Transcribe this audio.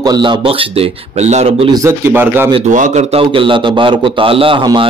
को अल्लाह बख्श दे। मैं अल्लाह रब्बुल इज़्ज़त की बारगाह में दुआ करता हूँ कि अल्लाह तबारक व तआला हमारे।